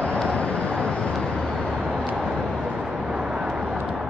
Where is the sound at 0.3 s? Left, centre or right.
Left.